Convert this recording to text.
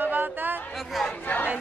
About that. Okay. And